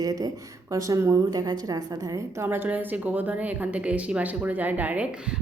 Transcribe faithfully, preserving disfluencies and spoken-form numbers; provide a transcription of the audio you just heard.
যেতে কত সময় ময়ূর দেখাচ্ছে রাস্তার ধারে। তো আমরা চলে এসেছি গোবর্ধনে, এখান থেকে এসি বাসে করে যাই ডাইরেক্ট।